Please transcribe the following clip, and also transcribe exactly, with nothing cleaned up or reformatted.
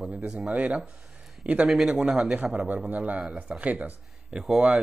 Correspondientes en madera. Y también viene con unas bandejas para poder poner la, las tarjetas. El juego va